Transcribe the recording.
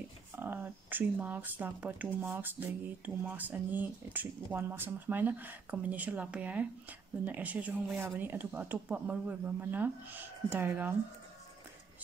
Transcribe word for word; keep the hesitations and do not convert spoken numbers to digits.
Three marks ꯂꯥꯛꯄ, two marks, ꯑꯗꯒꯤ two marks ꯑꯅꯤ, three one marks ꯑꯃ, ꯁꯨꯃꯥꯏꯅ ꯀꯝꯕꯤꯅꯦꯁꯟ ꯂꯥꯛꯄ ꯌꯥꯏ꯫ ꯑꯗꯨꯅ ꯑꯦꯁꯦꯁꯨ ꯍꯪꯕ ꯌꯥꯕꯅꯤ꯫ ꯑꯗꯨꯒ ꯑꯇꯣꯞꯄ ꯃꯔꯨꯑꯣꯏꯕ ꯑꯃꯅ ꯗꯥꯏꯒ꯭ꯔꯥꯝ꯫